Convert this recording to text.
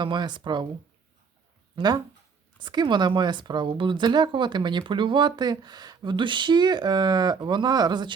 Має справу. Да? З ким вона має справу? Будуть залякувати, маніпулювати. В душі вона.